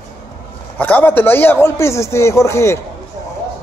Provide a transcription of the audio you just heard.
Acábatelo ahí a golpes, Jorge.